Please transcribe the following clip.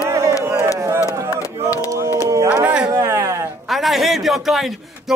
And I hate your kind. The